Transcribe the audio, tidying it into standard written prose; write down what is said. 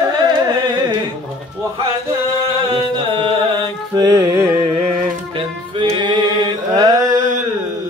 وحنانك فين كان فين؟ قلبي.